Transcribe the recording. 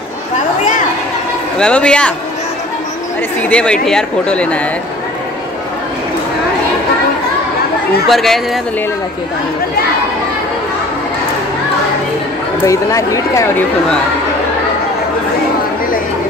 बाबू भैया, अरे सीधे बैठे यार, फोटो लेना है। ऊपर गए थे ना तो ले लेना चाहिए था। अबे इतना हीट क्या है और ये फोन?